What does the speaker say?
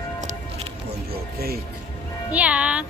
Want your cake? Yeah.